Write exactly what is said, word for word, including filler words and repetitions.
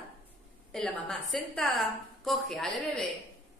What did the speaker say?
La mamá sentada coge al bebé.